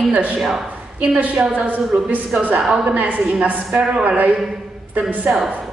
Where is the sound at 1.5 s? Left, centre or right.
Right.